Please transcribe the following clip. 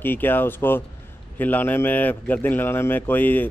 कि क्या उसको हिलाने में, गर्दन हिलाने में कोई।